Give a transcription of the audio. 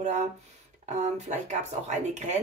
Oder vielleicht gab es auch eine Grenze.